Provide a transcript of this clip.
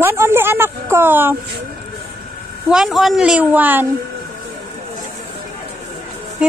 One only, anak ko. One only one. May